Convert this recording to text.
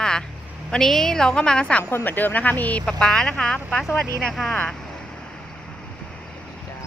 วันนี้เราก็มากัน3คนเหมือนเดิมนะคะ มีป๊าป๊านะคะป๊าป๊าสวัสดีนะคะ